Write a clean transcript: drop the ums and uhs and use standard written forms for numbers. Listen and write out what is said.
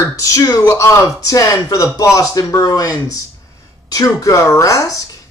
2 of 10 for the Boston Bruins, Tuukka Rask.